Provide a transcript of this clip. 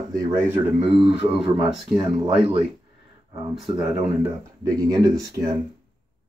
The razor to move over my skin lightly so that I don't end up digging into the skin.